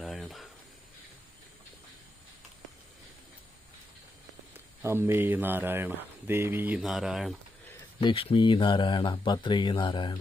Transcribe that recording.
നാരായണ, അമ്മേ നാരായണ, ദേവി നാരായണ, ലക്ഷ്മി നാരായണ, ഭദ്രേ നാരായണ.